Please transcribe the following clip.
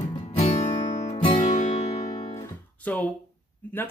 So